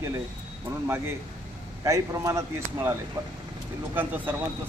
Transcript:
केले म्हणून मागे काही प्रमाणात यश मिळाले, पण ते लोकांचं सर्वांचं.